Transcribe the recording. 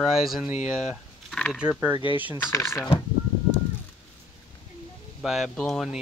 Dewaterizing the drip irrigation system by blowing the